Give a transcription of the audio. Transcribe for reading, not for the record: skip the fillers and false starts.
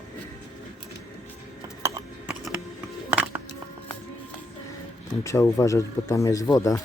Tam trzeba uważać, bo tam jest woda.